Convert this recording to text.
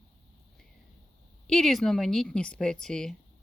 І різноманітні спеції.